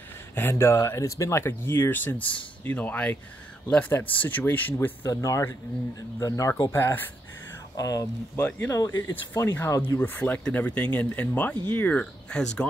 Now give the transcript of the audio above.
And it's been like a year since, you know, I left that situation with the narcopath. But, you know, it's funny how you reflect and everything. And my year has gone.